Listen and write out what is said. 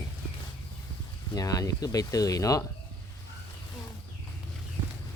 หญ้านี่คือใบเตยเนาะ